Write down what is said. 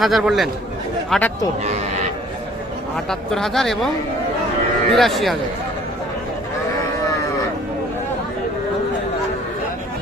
হাজার বললেন, 78, 78,000 এবং 82,000।